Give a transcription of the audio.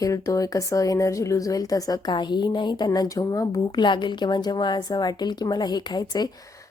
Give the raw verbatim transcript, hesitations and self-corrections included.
खेळतोय, कसं energy lose होईल, तसं काहीही नाही. त्यांना जेव्हा भूक लागेल किंवा जेव्हा असं वाटेल की मला हे खायचं आहे.